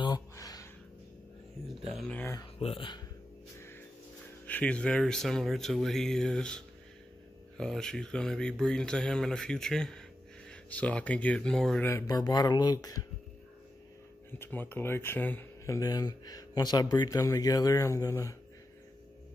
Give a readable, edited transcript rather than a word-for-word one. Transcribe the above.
He's down there, but she's very similar to what he is. She's going to be breeding to him in the future, so I can get more of that barbata look into my collection. And then once I breed them together, I'm gonna